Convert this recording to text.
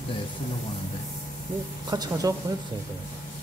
네, 쓰려고 하는데. 뭐 같이 가져갖고 해도 되니까요.